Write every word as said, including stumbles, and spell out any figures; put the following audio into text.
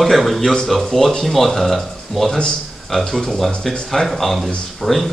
Okay, we used the four T-motor motors, uh, two to one six type on this spring.